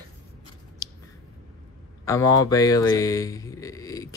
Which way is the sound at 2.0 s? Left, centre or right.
Centre.